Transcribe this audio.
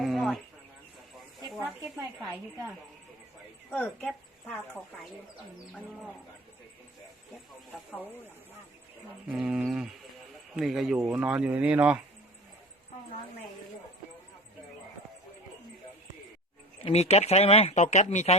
เก็บผักเก็บไม้ขายอยู่จ้ะ เออ เก็บผักเขาขายอยู่ มันหม้อ เก็บกะเพราหลังบ้าน นี่ก็อยู่นอนอยู่นี่เนาะ ห้องนอนแม่อยู่ มีแก๊สใช้ไหม เตาแก๊สมีใช้